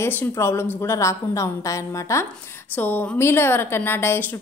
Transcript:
Digestion problems కూడా రాకుండా ఉంటాయన్నమాట. సో మీలో ఎవరికైనా డైజెస్టివ్